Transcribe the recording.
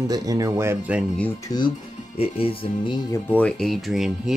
The interwebs and YouTube. It is me, your boy Adrian here.